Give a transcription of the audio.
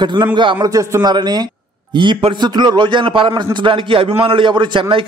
కఠినంగా అమలు చేస్తున్నారని, ఈ పరిస్థితుల్లో రోజాను పరామర్శించడానికి అభిమానులు ఎవరూ చెన్నైకి